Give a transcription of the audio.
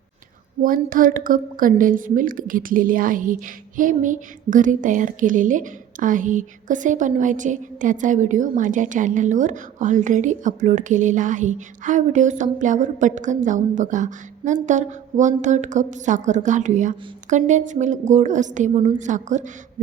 1/3 cup condense milk घेतलेले आहे. हे मी घरी तयार केलेले आहे. कसे बनवायचे त्याचा व्हिडिओ माझ्या चॅनलवर ऑलरेडी अपलोड केलेला आहे. हा व्हिडिओ संपल्यावर पटकन जाऊन बघा. नंतर 1/3 कप साखर घालूया. कंडेन्स मिल्क गोड असते म्हणून साखर.